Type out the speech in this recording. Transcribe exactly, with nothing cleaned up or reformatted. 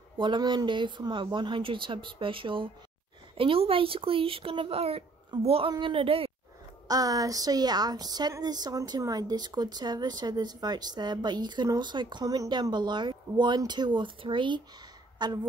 What I'm gonna do for my one hundred sub special, and you're basically just gonna vote what I'm gonna do. Uh, so yeah, I've sent this onto my Discord server, so there's votes there, but you can also comment down below one, two, or three out of